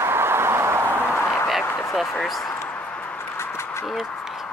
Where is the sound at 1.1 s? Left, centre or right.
Left.